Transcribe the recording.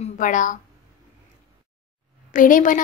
बड़ा। पेड़े बना।